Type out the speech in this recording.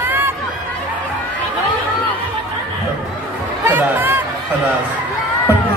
خلاص خلاص.